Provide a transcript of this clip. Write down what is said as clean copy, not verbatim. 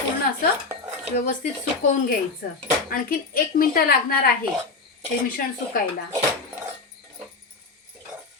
पूर्ण असं व्यवस्थित सुकवून घ्यायचं. आणखीन 1 मिनटं लागणार आहे हे मिश्रण सुकायला.